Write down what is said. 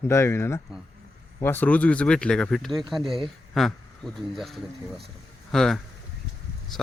डावीनं ना? हां. वासरू उजवीचं भेटले का फिट? दुई खांदे आहे. हां. उजवीन जास्त गती आहे वासरू. होय.